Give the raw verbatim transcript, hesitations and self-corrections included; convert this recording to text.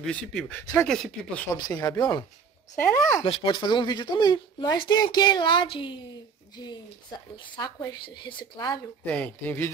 Esse pipa. Será que esse pipa sobe sem rabiola? Será? Nós pode fazer um vídeo também. Nós tem aquele lá de, de saco reciclável. Tem, tem vídeo.